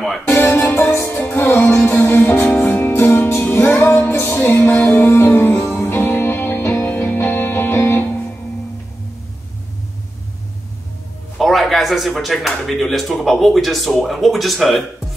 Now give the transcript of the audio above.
Alright guys, that's it for checking out the video. Let's talk about what we just saw and what we just heard.